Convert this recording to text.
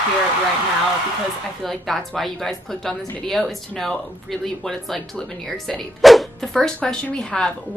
Here right now, because I feel like that's why you guys clicked on this video, is to know really what it's like to live in New York City. The first question we have,